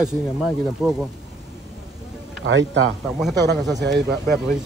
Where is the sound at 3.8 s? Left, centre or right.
Right.